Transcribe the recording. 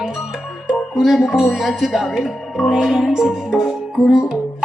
ကိုလည်းဘိုးဘိုးရမ်းချစ်တာပဲ။ ကိုလည်းရမ်းချစ်တယ်။ ကိုတို့။